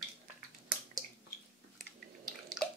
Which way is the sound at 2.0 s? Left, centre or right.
Right.